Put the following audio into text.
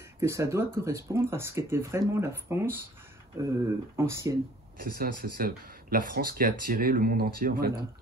Que ça doit correspondre à ce qu'était vraiment la France ancienne. C'est ça, c'est la France qui a attiré le monde entier, en fait.